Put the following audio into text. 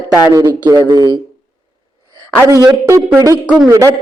தான் இருக்கிறது. அது எட்டி பிடிக்கும்.